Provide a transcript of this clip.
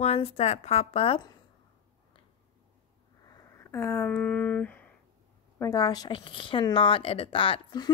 Ones that pop up. My gosh, I cannot edit that.